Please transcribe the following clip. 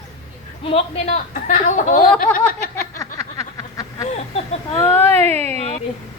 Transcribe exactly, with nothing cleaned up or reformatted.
มกเด้เนาะ โอ้ย โอ้ย